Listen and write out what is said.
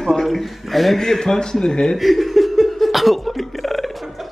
I didn't get punched in the head. Oh my god.